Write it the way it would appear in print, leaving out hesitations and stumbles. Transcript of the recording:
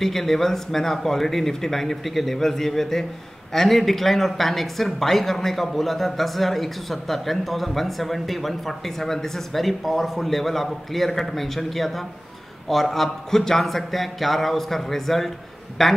के लेवल्स मैंने आपको already Nifty bank Nifty के लेवल्स दिए हुए थे। एनी डिक्लाइन और पैनिक, सिर्फ बाई करने का बोला था। 10,170, 10,170, 147, this is very powerful level, आपको clear cut mention किया था और आप खुद जान सकते हैं क्या रहा उसका रिजल्ट। बैंक।